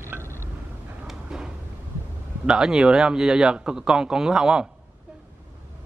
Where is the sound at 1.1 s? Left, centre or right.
Centre.